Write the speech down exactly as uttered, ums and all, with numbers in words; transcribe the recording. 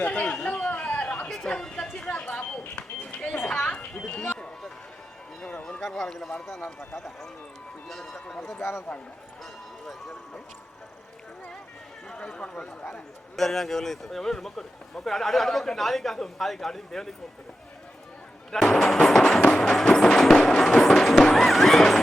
Rocket ఉరికొచ్చిర్రా బాబు, తెలుసా? జరిగినాక ఎవరు? మొక్కరు మొక్కరు అటు అటు మొక్కరు, నాది కాదు, మాది కాదు, దేవునికి మొక్కరు.